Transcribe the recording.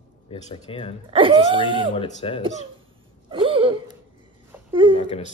Yes, I can. I'm just reading what it says. I'm not going to.